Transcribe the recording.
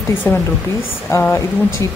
57 rupees. இதுவும் cheap.